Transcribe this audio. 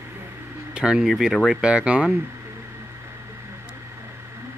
Turn your Vita right back on.